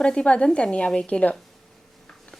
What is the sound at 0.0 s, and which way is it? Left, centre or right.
A woman's voice, left.